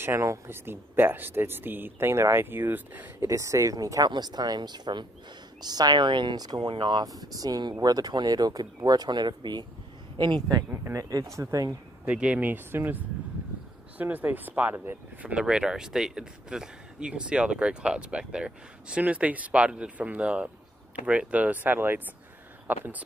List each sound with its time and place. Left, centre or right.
0.0 s speech: right
3.3 s speech: right
4.1 s speech: right
5.6 s speech: right
10.9 s speech: right
12.0 s speech: centre
15.4 s speech: centre